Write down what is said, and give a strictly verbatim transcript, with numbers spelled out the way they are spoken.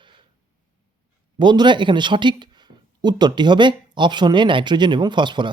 বন্ধুরা, এখানে সঠিক উত্তরটি হবে option A, nitrogen এবং ফসফরাস।